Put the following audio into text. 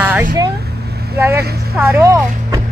E aí a gente parou.